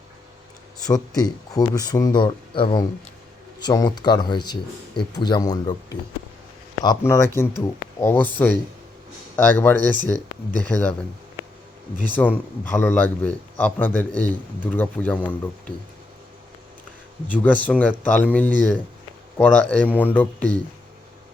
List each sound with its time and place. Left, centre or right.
0.9 s speech: centre
9.3 s speech: centre
12.0 s speech: centre
17.4 s speech: centre